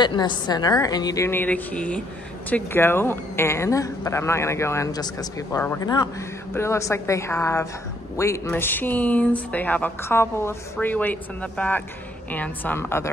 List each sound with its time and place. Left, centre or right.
0.0 s speech: centre